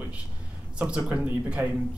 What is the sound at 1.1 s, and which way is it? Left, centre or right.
Speech, centre.